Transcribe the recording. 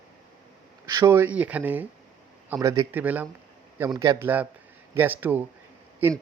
Show এখানে আমরা দেখতে পেলাম, যেমন cath lab, gastro.